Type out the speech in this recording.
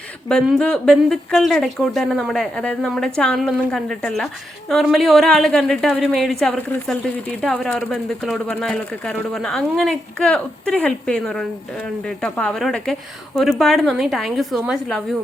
ബന്ധുക്കളുടെ ഇടയ്ക്കോട്ട് തന്നെ നമ്മുടെ, അതായത് നമ്മുടെ ചാനലൊന്നും കണ്ടിട്ടല്ല, നോർമലി ഒരാൾ കണ്ടിട്ട് അവർ മേടിച്ച് അവർക്ക് റിസൾട്ട് കിട്ടിയിട്ട് അവർ ബന്ധുക്കളോട് പറഞ്ഞ, അയൽവക്കക്കാരോട് പറഞ്ഞ, അങ്ങനെയൊക്കെ ഒത്തിരി ഹെൽപ്പ് ചെയ്യുന്നവരുണ്ട് കേട്ടോ. അപ്പോൾ അവരോടൊക്കെ ഒരുപാട് നന്ദി. Thank you so much, love you.